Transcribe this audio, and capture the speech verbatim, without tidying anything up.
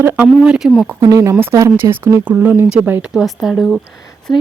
అమ్మవారికి మొక్కుకుని నమస్కారం చేసుకుని గుళ్ళో నుంచి బయటికి వస్తాడు. శ్రీ.